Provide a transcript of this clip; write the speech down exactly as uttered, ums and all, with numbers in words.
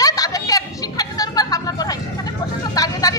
তাদেরকে শিক্ষার্থীদের উপর হামলা করা হয়, সেখানে প্রশাসন দাঁড়িয়ে দাঁড়িয়ে।